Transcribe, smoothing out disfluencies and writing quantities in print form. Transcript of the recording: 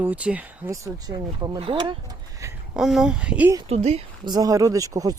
Ті височені помидори. Воно, і туди в загородочку, хоч.